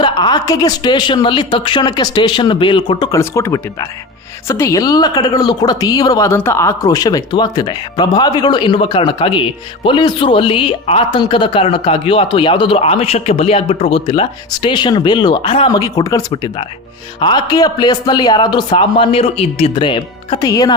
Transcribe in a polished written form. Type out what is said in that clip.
ಆಕೆಗೆ ಸ್ಟೇಷನ್ನಲ್ಲಿ ತಕ್ಷಣಕ್ಕೆ station bail ಕೊಟ್ಟು ಕಳಿಸ್ಕೊಟ್ಟು ಬಿಟ್ಟಿದ್ದಾರೆ. ಸದ್ಯ ಎಲ್ಲ ಕಡೆಗಳಲ್ಲೂ ಕೂಡ ತೀವ್ರವಾದಂಥ ಆಕ್ರೋಶ ವ್ಯಕ್ತವಾಗ್ತಿದೆ. ಪ್ರಭಾವಿಗಳು ಎನ್ನುವ ಕಾರಣಕ್ಕಾಗಿ ಪೊಲೀಸರು ಅಲ್ಲಿ ಆತಂಕದ ಕಾರಣಕ್ಕಾಗಿಯೋ ಅಥವಾ ಯಾವುದಾದ್ರೂ ಆಮಿಷಕ್ಕೆ ಬಲಿಯಾಗ್ಬಿಟ್ರೋ ಗೊತ್ತಿಲ್ಲ, ಸ್ಟೇಷನ್ ಬೇಲ್ ಆರಾಮಾಗಿ ಕೊಟ್ಟು ಕಳಿಸ್ಬಿಟ್ಟಿದ್ದಾರೆ. ಆಕೆಯ ಪ್ಲೇಸ್ನಲ್ಲಿ ಯಾರಾದರೂ ಸಾಮಾನ್ಯರು ಇದ್ದಿದ್ರೆ ಕತೆ.